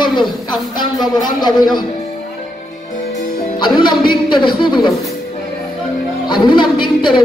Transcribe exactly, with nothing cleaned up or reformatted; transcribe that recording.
Cantando, adorando a Dios. Había un ambiente de júbilo. Había un ambiente de